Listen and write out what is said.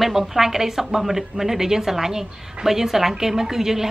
មិនបំផ្លាញក្តីសុខរបស់មនុស្សដែលយើងស្រឡាញ់ទេបើយើងស្រឡាញ់គេមិនគឺយើងលះ។